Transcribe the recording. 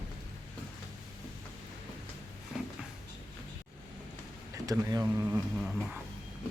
Ito na yung ano.